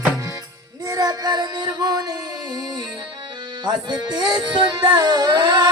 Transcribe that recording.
निराकार निर्गुणी असे ते सुंदर.